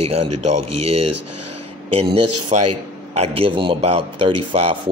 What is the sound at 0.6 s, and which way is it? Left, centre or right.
Speech, right.